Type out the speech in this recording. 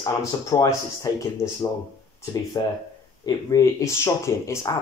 And I'm surprised it's taken this long, to be fair. It's shocking. It's